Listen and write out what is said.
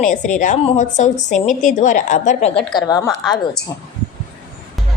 શ્રી રામ મહોત્સવ સમિતિ દ્વારા આભાર પ્રગટ કરવામાં આવ્યો છે.